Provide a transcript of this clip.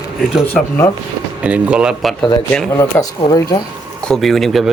এটা হচ্ছে আপনার গলার পাটটা দেখেন, গলার কাজ করা, এটা খুব ইউনিক ভাবে।